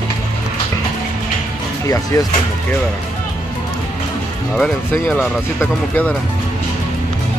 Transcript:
Y así es como queda. A ver, enseña la racita cómo queda.